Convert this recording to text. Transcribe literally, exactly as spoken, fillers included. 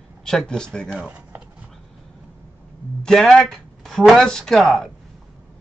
Check this thing out. Dak Prescott.